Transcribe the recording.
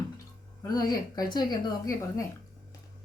ഇവിടെ നോക്കിയേ, കഴിച്ചു നോക്കിയേ, എന്താ നോക്കിയേ പറഞ്ഞേ.